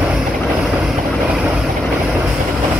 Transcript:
(no speech)